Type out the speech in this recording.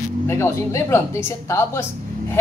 Legalzinho. Lembrando, tem que ser tábuas.